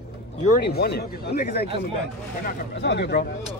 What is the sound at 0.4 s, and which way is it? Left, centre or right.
Speech, left.